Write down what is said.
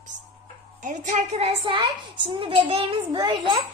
Evet arkadaşlar, şimdi bebeğimiz böyle.